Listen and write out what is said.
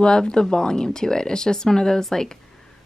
Love the volume to it. It's just one of those like